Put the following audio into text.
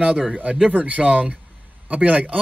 A different song, I'll be like,